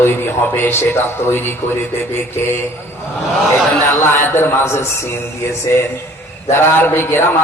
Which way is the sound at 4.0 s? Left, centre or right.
Left.